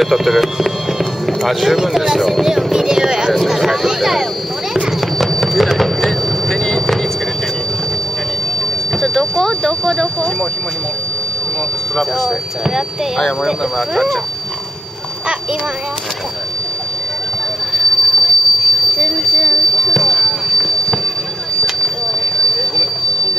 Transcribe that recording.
撮ってる。あ、十分ですよ。ビデオやったら。手につけて、手につけて。そう、どこどこどこ。紐ストラップして。そうやってやって。あ、いや、もうやめ、あっちゃ。あ、今やった。全然映らない。